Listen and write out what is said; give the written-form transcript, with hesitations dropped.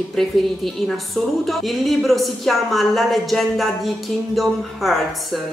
Preferiti in assoluto. Il libro si chiama La leggenda di Kingdom Hearts.